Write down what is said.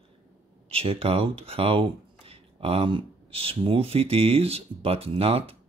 Check out how smooth it is, but not